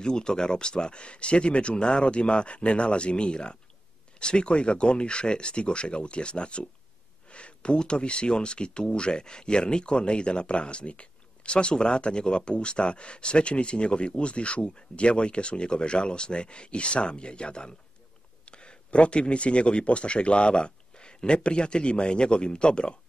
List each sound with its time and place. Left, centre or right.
0.0 s speech: centre